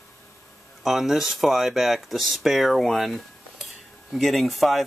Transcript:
On this flyback, the spare one, I'm getting 5.